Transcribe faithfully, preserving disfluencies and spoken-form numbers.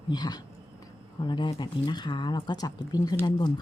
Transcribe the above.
นี่ค่ะ พอเราได้แบบนี้นะคะ เราก็จับริบบิ้นขึ้นด้านบน